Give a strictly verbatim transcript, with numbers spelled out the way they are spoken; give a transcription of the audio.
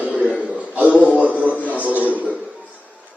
அதுவும் ஒவ்வொரு நிறுவனத்தையும் நான் சொல்வது உண்டு.